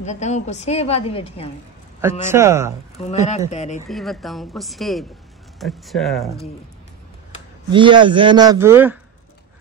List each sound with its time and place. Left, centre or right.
0.0 s a woman's voice: left
2.0 s a man's voice: centre
3.0 s a woman's voice: left
3.9 s speech: centre
7.7 s a man's voice: centre